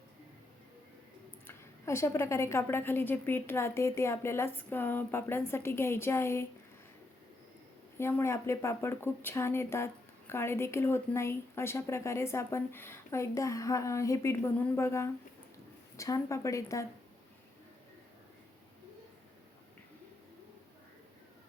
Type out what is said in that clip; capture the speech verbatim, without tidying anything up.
अशा प्रकारे कापडाखाली जे पीठ राहते ते आपल्यालाच पापडांसाठी घ्यायचे आहे. यामुळे आपले पापड खूप छान येतात, काळे देखील होत नाही. अशा प्रकारेच आपण एकदा हा हे पीठ बनवून बघा, छान पापड येतात.